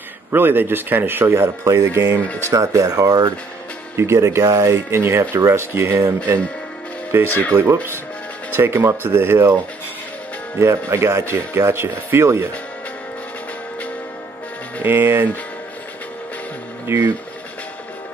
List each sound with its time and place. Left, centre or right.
0.3 s speech: right
2.5 s speech: right
3.9 s speech: right
10.6 s speech: right
14.9 s speech: right
16.9 s speech: right